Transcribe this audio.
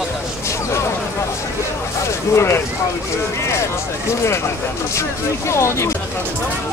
Które?